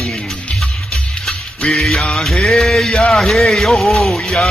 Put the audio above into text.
We ya hey ya hey oh ya.